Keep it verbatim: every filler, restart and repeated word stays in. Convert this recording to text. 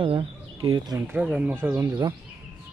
Aquí hay otra entrada, no sé dónde da.